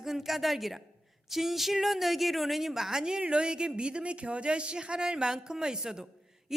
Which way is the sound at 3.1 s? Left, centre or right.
Right.